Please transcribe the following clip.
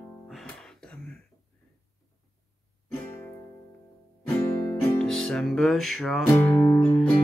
Oh, damn it. December Shock.